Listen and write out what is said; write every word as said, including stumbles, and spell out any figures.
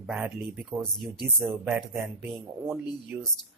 Badly because you deserve better than being only used.